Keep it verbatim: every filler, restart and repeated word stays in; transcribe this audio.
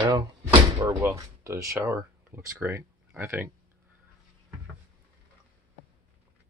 Now, or well, the shower looks great, I think.